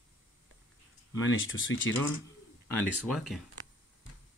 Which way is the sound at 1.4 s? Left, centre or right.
Left.